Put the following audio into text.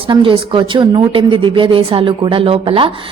దర్శనం చేసుకోవచ్చు. 108 దివ్య దేశాలు కూడా లోపల.